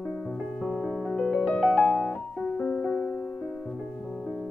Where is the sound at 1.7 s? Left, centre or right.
Centre.